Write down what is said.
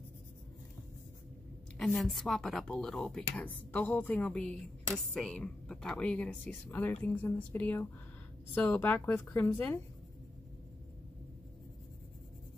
And then swap it up a little because the whole thing will be the same, but that way you get to see some other things in this video. So back with Crimson.